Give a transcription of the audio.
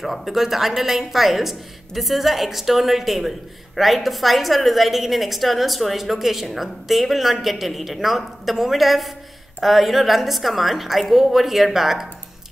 Dropped because the underlying files, this is an external table, right? The files are residing in an external storage location. Now they will not get deleted. Now the moment I've run this command, I go over here back.